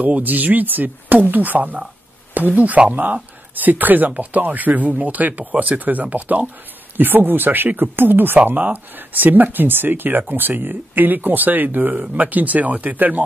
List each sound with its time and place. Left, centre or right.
0.0 s speech: right